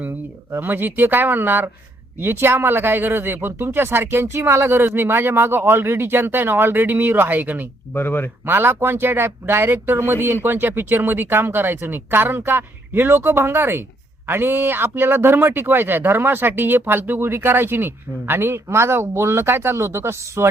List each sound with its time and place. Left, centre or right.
0.5 s speech: right
7.9 s speech: left
8.4 s speech: right